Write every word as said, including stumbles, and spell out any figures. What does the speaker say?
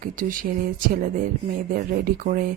কিছু সেরে ছেলেদের মেয়েদের রেডি করে।